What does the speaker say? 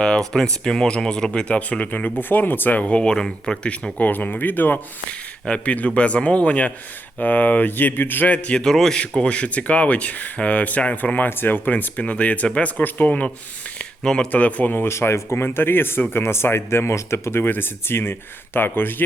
В принципі, можемо зробити абсолютно любу форму. Це говоримо практично в кожному відео. Під любе замовлення. Є бюджет, є дорожче, кого що цікавить. Вся інформація, в принципі, надається безкоштовно. Номер телефону лишаю в коментарі. Ссылка на сайт, де можете подивитися ціни, також є.